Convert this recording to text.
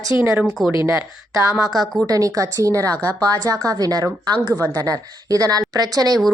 கட்சியினரும் கூடினர். தமாக கூட்டணி கட்சியினராக பாஜகவினரும் அங்கு வந்தனர். இதனால் பிரச்சினை.